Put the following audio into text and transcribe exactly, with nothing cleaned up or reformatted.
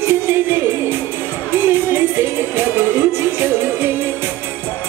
免歹势，若无有情就有客。